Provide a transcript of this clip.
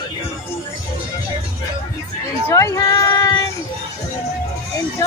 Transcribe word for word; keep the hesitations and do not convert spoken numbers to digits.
Enjoy, Han! Enjoy!